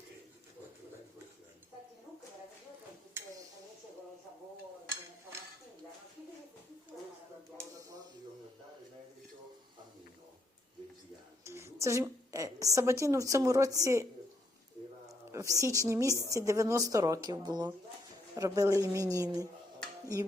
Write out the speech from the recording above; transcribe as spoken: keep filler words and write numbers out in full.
Senti, il look meraviglioso con tutte camicie con lo sabot, c'è una spilla, no? Chi deve chi fu la Questa cosa qua bisogna dare merito a Mino dei Giganti. Це ж е, Сабатіну в цьому році в січні місяці дев'яносто років було. Робили іменини. І